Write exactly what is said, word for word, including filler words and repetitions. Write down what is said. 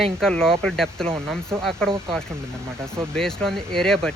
ఇంకా లోపల డెప్త్లో ఉన్నాం. సో అక్కడ ఒక కాస్ట్ ఉంటుంది అనమాట. So based on the area బట్టి.